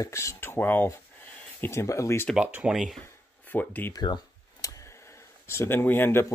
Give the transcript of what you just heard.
6, 12, 18, but at least about 20 foot deep here. So then we end up